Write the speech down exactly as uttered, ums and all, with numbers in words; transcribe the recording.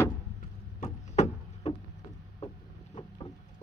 (no speech)